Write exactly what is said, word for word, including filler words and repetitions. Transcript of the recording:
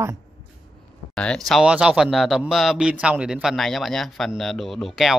Đấy, sau sau phần tấm pin xong thì đến phần này nha bạn nhé, phần đổ đổ keo.